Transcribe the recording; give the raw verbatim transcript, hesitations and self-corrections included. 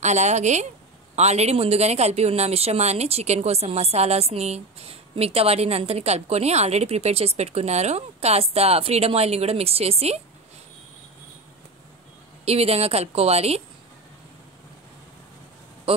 అలాగే ఆల్రెడీ ముందుగానే కలిపి ఉన్న మిశ్రమాన్ని చికెన్ కోసం మసాలాస్ని మిగతా వాటిని అంతని కలుపుకొని ఆల్రెడీ ప్రిపేర్ చేసి పెట్టుకున్నారు. కాస్త ఫ్రీడమ్ ఆయిల్ని కూడా మిక్స్ చేసి ఈ విధంగా కలుపుకోవాలి.